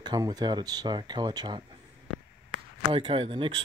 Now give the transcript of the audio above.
Come without its colour chart. Okay, the next